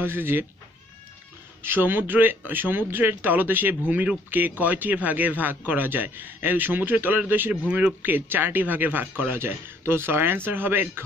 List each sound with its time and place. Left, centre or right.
0.0 s speech: right
1.6 s speech: right